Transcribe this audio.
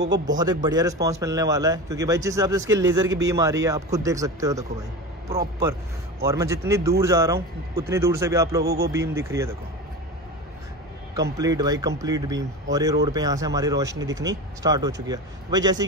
को बहुत एक बढ़िया रिस्पांस मिलने वाला है, क्योंकि भाई जिस हिसाब से इसके लेज़र की बीम आ रही है आप खुद देख सकते हो। देखो भाई प्रॉपर, और मैं जितनी दूर जा रहा हूँ उतनी दूर से भी आप लोगों को बीम दिख रही है। देखो कंप्लीट भाई, कंप्लीट बीम। और ये रोड पे यहाँ से हमारी रोशनी दिखनी स्टार्ट हो चुकी है भाई। जैसे।